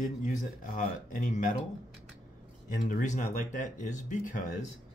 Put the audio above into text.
Didn't use any metal, and the reason I like that is because